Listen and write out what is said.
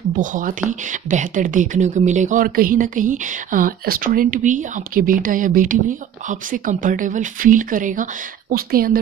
बहुत ही बेहतर देखने को मिलेगा और कहीं ना कहीं स्टूडेंट भी, आपके बेटा या बेटी भी आपसे कंफर्टेबल फील करेगा, उसके अंदर।